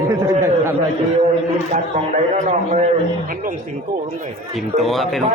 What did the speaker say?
307 ติดขัดหม่องใดเนาะน้องเอ้ย มันลงสิงโตลงเลย ถิ่มโตครับเป็น